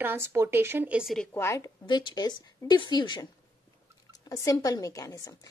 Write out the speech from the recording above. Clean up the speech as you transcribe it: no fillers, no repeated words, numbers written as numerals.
transportation is required, which is diffusion. A simple mechanism.